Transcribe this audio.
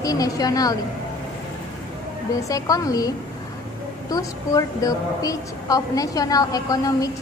Nationally. The secondly, to spur the pace of national economic.